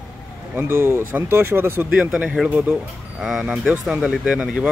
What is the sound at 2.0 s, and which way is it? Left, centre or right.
Speech, centre.